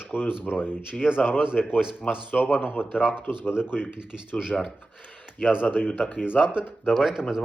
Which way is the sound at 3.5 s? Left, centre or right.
Left.